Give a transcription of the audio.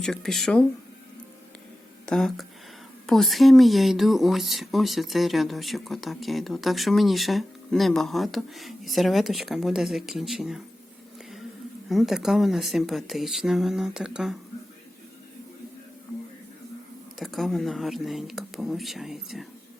Пішов. Так. По схемі я йду ось оцей рядочок, отак я йду. Так що мені ще небагато, і серветочка буде закінчена. Ну, така вона симпатична, вона така. Така вона гарненька виходить.